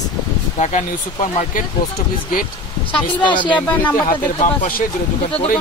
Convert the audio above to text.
Dhaka new super market, post office gate, Shakil ভাই, শিহাব ভাইয়ের নাম্বারটা দেখতে হাতের বাম পাশে দুটো দোকান পরে।